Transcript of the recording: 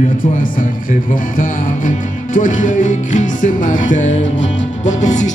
À toi, sacré vantard, toi qui as écrit c'est ma terre. Pardon si je